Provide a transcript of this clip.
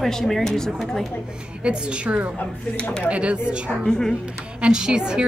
Why she married you so quickly. It's true. It is true. And she's here.